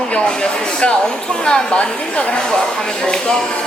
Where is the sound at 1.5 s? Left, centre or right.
Left.